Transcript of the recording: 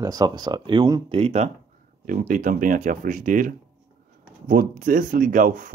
Olha só, pessoal, eu untei, tá? Eu untei também aqui a frigideira. Vou desligar o